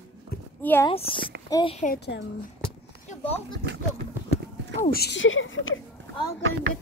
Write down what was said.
Yes, it hit him. The ball got stuck. Oh shit. I'll go and get.